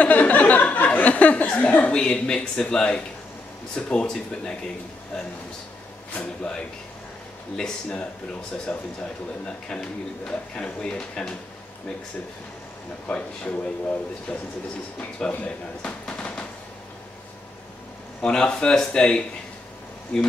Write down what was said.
It's that weird mix of like supportive but negging and kind of like listener but also self-entitled, and that kind of, you know, that kind of weird kind of mix of not quite sure where you are with this person. So this is 12 date nights. On our first date, you